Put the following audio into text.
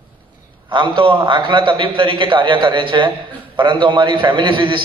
આમ તો આંખના તબીબ તરીકે કાર્ય કરે છે, પરંતુ અમારી ફેમિલી ફિઝિશિયન.